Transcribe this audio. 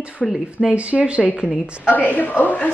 Verliefd. Nee, zeer zeker niet. Oké, ik heb ook een